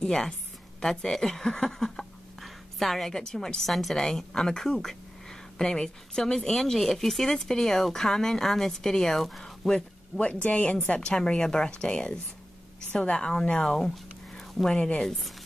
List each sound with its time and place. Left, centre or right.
0.0 s a woman's voice: centre
3.2 s a woman's voice: centre